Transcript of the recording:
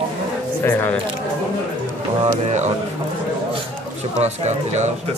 اي هذا. وهذا suprascapular.